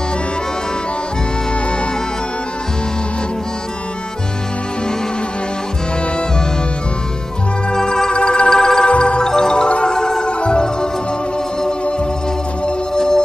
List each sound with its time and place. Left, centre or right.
7.7 s music: left
8.2 s music: left
8.5 s music: left
8.8 s music: left
9.2 s music: left
12.6 s music: left